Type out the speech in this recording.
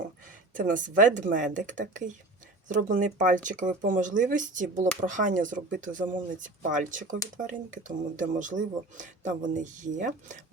Це в нас ведмедик такий, зроблений пальчиковий. По можливості було прохання зробити у замовниці пальчикові тваринки, тому де можливо, там вони є.